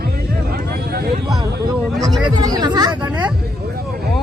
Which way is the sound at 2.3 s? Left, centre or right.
Centre.